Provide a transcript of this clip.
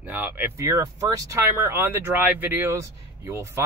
Now, if you're a first timer on the drive videos, you will find